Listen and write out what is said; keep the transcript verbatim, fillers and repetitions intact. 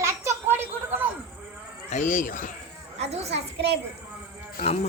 லட்சம் கோடி கொடுக்கணும். ஐயோ. அதுவும் சப்ஸ்கிரைப். ஆமாம்.